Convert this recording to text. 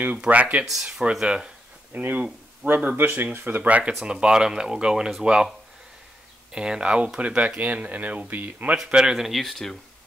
New brackets for the new rubber bushings for the brackets on the bottom that will go in as well. And I will put it back in and it will be much better than it used to.